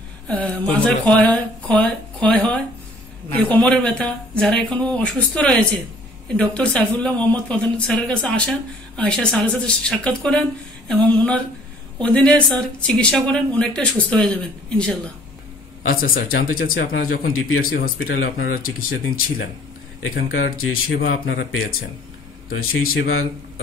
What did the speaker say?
মাজার ক্ষয় হয়, এই কোমরের ব্যথা, যারা এখনো অসুস্থ রয়েছে ডক্টর সাইফুল্লাহ মোহাম্মদ প্রধান স্যারের কাছে আসেন, আইসা স্যারের সাথে সাক্ষাৎ করেন এবং ওনার অধীনে স্যার চিকিৎসা করেন, অনেকটা সুস্থ হয়ে যাবেন ইনশাল্লাহ। আচ্ছা স্যার, জানতে চাচ্ছি আপনারা যখন ডিপিআরসি হসপিটালে আপনারা চিকিৎসাধীন ছিলেন, এখানকার যে সেবা আপনারা পেয়েছেন, তো সেই সেবা